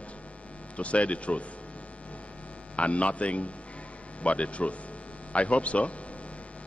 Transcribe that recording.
To say the truth and nothing but the truth. I hope so.